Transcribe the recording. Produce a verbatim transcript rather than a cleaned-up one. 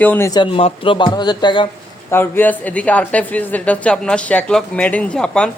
কেউ নিচ্ছেন মাত্র বারো হাজার টাকা। তারপর ভিউয়ার্স, এদিকে আরেকটা ফ্রিজ, এটা হচ্ছে আপনার শ্যাকলক, মেড ইন জাপান।